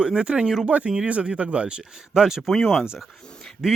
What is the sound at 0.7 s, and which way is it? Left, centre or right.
Speech, right.